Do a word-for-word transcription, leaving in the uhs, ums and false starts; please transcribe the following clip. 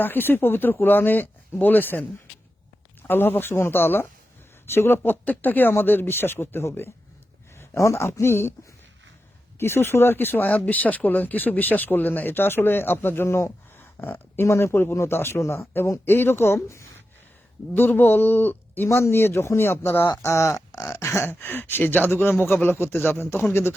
যা কিছুই পবিত্র কোরআনে বলেছেন আল্লাহ পাক সুবহানাহু ওয়া তাআলা, সেগুলো প্রত্যেকটাকে আমাদের বিশ্বাস করতে হবে। এখন আপনি কিছু সূরার কিছু আয়াত বিশ্বাস করলেন, কিছু বিশ্বাস করলেন না, এটা আসলে আপনার জন্য ইমানের পরিপূর্ণতা আসলো না। এবং এই রকম দুর্বল ইমান নিয়ে যখনই আপনারা সেই জাদুঘরের মোকাবেলা করতে যাবেন, তখন কিন্তু।